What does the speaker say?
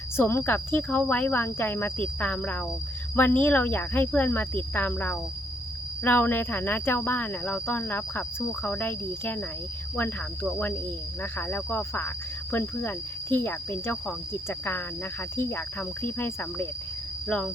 สมกับที่เขาไว้วางใจมาติดตามเรา วันนี้เราอยากให้เพื่อนมาติดตามเรา เราในฐานะเจ้าบ้านน่ะเราต้อนรับขับสู้เขาได้ดีแค่ไหนอ้วนถามตัวอ้วนเองนะคะ แล้วก็ฝากเพื่อนๆที่อยากเป็นเจ้าของกิจการนะคะ ที่อยากทำคลิปให้สำเร็จ ลอง